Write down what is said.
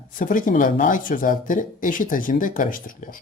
0,2 molar NaX çözeltileri eşit hacimde karıştırılıyor.